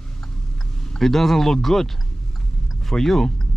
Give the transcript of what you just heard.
It doesn't look good for you.